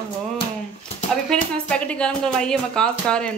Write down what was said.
अभी फिर इसने स्पैगेटी गर्म करवाई है, वकास खा रहे हैं।